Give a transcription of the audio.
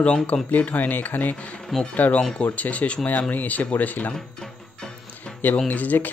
রং complete হয়নি, এখানে মুখটা রং করছে, সে সময় আমি এসে পড়েছিলাম। এবং নিচে যে